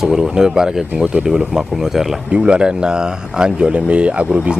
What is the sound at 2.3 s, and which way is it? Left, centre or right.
Speech, right.